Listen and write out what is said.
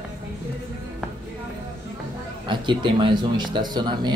Aqui tem mais um estacionamento.